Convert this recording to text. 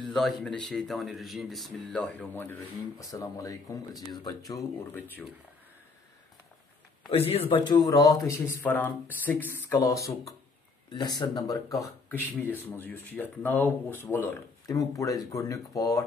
باللہ من الشیطان الرجیم، بسم اللہ الرحمن الرحیم۔ السلام علیکم عزیز بچو اور بچیو۔ عزیز بچو، راتھ ٲسۍ أسۍ پران 6 کلاسُک لیسن نمبر 11 کشمیٖریَس منٛز، یُس چھُ یَتھ ناو اوس وۄلُر۔ تَمیُک پوٚر اَسہِ گۄڈٕنیُک پارٹ۔